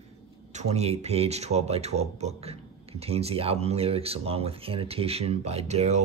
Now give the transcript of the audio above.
28-page 12 by 12 book. Contains the album lyrics along with annotation by Daryl.